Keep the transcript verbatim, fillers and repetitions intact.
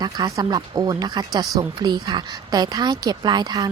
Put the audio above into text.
นะคะสำหรับโอนนะคะจัดส่งฟรีค่ะ แต่ถ้าให้เก็บปลายทาง